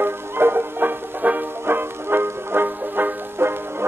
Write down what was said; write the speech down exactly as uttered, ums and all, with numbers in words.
(no speech)